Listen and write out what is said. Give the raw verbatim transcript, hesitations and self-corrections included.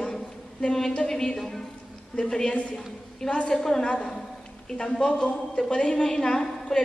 De momentos vividos, de experiencia, y vas a ser coronada. Y tampoco te puedes imaginar con el